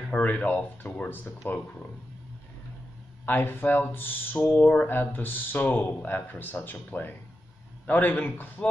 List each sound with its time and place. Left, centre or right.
0.1 s speech: centre
3.3 s speech: left